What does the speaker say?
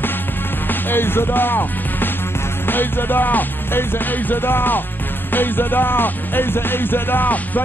Easy now. Easy now. Easy, easy now. Easy now. Easy, easy now.